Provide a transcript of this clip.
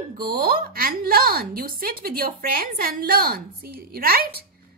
Go and learn. You sit with your friends and learn. See, right?